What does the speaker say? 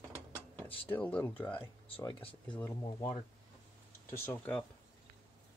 It's still a little dry, so I guess it needs a little more water to soak up.